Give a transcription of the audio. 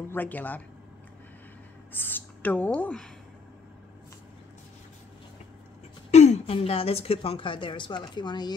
Regular store. And there's a coupon code there as well if you want to